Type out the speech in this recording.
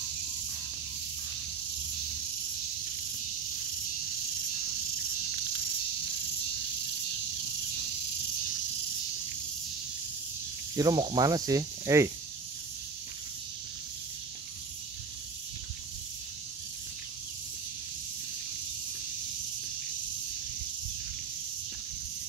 Iro mau kemana sih? Hey.